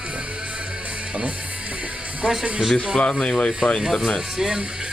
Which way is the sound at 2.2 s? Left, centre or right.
Centre.